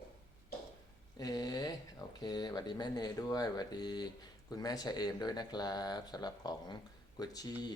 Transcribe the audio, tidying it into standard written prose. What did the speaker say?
เอ๊ะโอเคหวัดดีแม่เนด้วยหวัดดีคุณแม่ชะเอมด้วยนะครับสำหรับของกุชชี่